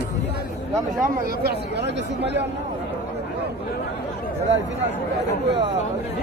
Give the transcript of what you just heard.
لا مش هم يا راجل السوق مليان. لا في ناس.